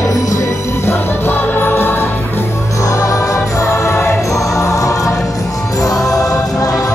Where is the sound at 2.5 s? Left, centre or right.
Left.